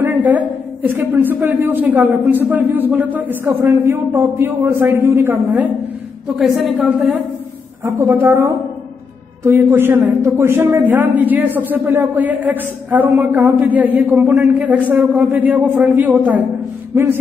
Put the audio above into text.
है, इसके principal views निकालना। प्रिंसिपल व्यूज बोले तो इसका front view, top view और साइड व्यू निकालना है। तो कैसे निकालते हैं आपको बता रहा हूं। तो ये क्वेश्चन है, तो क्वेश्चन में ध्यान दीजिए। सबसे पहले आपको ये x arrow mark कहाँ पे दिया, ये कंपोनेंट के एक्स एरो कहाँ पे दिया, वो फ्रंट व्यू होता है। मीन्स।